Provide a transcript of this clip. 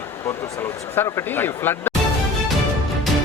కోరుతూ సెలవు. సార్, ఒకటి ఫ్లడ్.